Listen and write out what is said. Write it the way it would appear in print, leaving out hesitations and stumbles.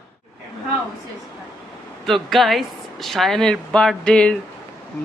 তো guys, সায়ানের birthday.